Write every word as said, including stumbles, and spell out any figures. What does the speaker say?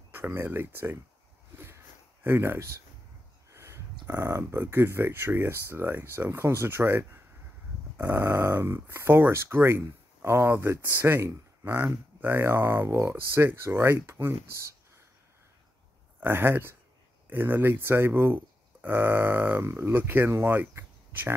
Premier League team. Who knows? Um, but a good victory yesterday. So I'm concentrated. Um, Forest Green are the team, man. They are, what, six or eight points ahead in the league table. Um, looking like